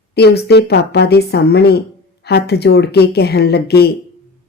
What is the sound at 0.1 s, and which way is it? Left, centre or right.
A woman's voice, left.